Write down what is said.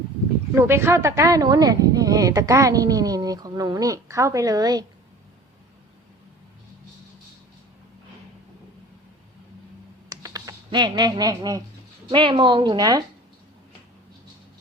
หนูไปเข้าตะกร้านู้นเนี่ยนี่ตะกร้านี่นี่นี่นี่ของหนูนี่เข้าไปเลย แน่แน่แน่แน่แม่มองอยู่นะ